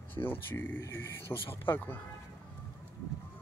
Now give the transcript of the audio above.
Sinon, tu t'en sors pas, quoi.